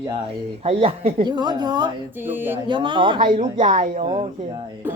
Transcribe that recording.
ใหญ่ ไทยใหญ่ เยอะเยอะ ไทยลูกใหญ่ เยอะมาก อ๋อไทยลูกใหญ่อ๋อโอเค ลูกใหญ่